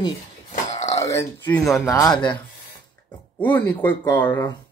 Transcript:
Arancino anale. Unico cosa.